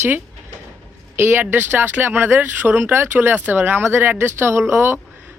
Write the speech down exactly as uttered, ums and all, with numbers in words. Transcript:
এই অ্যাড্রেসটা আসলে আপনাদের শোরুমটা চলে আসতে পারেন। আমাদের অ্যাড্রেসটা হলো।